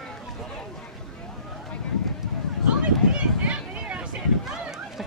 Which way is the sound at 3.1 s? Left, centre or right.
Right.